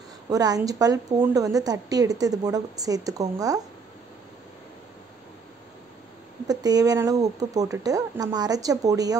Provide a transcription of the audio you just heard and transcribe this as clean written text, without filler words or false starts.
ஒரு 5 பல் பூண்டு வந்து தட்டி எடுத்து இது போட சேர்த்துக்கோங்க. இப்போ தேவையான அளவு உப்பு போட்டுட்டு நம்ம அரைச்ச பொடியை